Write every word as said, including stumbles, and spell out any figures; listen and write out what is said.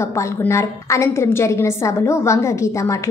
పాల్గొన్నారు. అనంతరం జరిగిన సభలో వంగ గీత మాట్లాడారు.